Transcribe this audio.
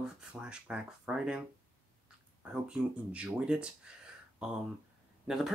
Flashback Friday. I hope you enjoyed it. Now the